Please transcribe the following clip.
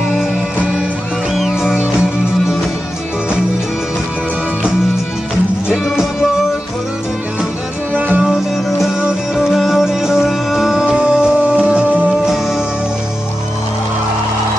Pick 'em up, Lord, put 'em down and around and around and around and around.